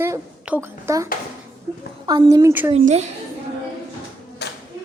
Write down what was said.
Tokat'ta annemin köyünde.